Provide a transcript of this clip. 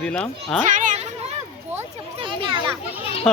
দিলাম। হ্যাঁ। স্যার এমন ভাবে বলছে।